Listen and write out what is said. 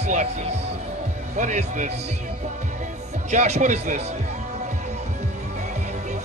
Lexus. What is this? Josh, what is this?